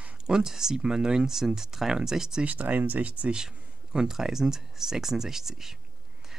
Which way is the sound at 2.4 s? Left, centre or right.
Right.